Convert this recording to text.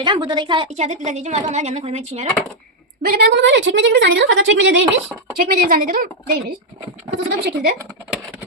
Burada da iki adet düzenleyicim vardı. Onların yanına koymayı düşünüyorum. Böyle ben bunu böyle çekmece gibi zannediyordum fakat çekmece değilmiş. Çekmece zannediyordum, değilmiş. Kutusu da bu şekilde.